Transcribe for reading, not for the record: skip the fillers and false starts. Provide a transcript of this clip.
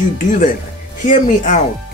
You do then? Hear me out.